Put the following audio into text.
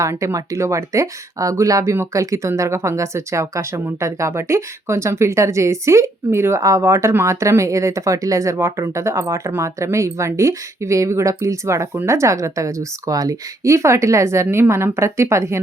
అంటే మట్టిలో పడితే గులాబీ మొక్కలకి తొందరగా ఫంగస్ వచ్చే అవకాశం ఉంటది కాబట్టి కొంచెం ఫిల్టర్ చేసి మీరు ఆ వాటర్ మాత్రమే, ఏదైతే ఫర్టిలైజర్ వాటర్ ఉంటుందో ఆ వాటర్ మాత్రమే ఇవ్వండి. ఇవేవి కూడా పీల్చి పడకుండా జాగ్రత్తగా చూసుకోవాలి. ఈ ఫర్టిలైజర్ని మనం ప్రతి 15